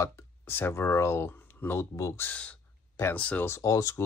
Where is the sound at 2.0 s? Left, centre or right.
Left.